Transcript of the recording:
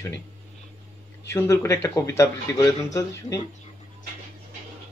শুনি। সুন্দর করে একটা কবিতা আবৃত্তি করে দেন তো শুনি।